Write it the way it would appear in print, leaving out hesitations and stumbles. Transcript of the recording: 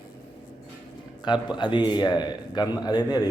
అది గంధ అదేది అది.